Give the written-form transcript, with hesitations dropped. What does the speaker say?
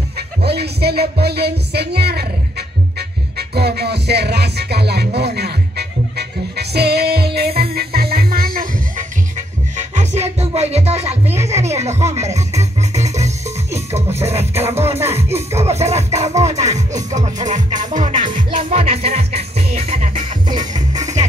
Hoy se lo voy a enseñar cómo se rasca la mona. Se levanta la mano haciendo un movimiento al fin serían los hombres. Y cómo se rasca la mona, y cómo se rasca la mona, y cómo se rasca la mona. La mona se rasca así, se rasca así.